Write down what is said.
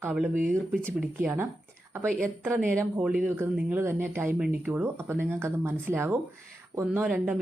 കവിള് വീർപ്പിച്ച് പിടിക്കുകയാണ്. അപ്പോൾ എത്ര നേരം ഹോൾഡ് ചെയ്ത് വെക്കുന്നത് നിങ്ങൾ തന്നെ ടൈം എണ്ണിക്കോളൂ. അപ്പോൾ നിങ്ങൾക്കത് മനസ്സിലാകും. 1-ഓ 2-ഓ.